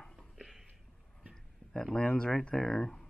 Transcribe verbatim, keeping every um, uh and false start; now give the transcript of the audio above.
That lens right there.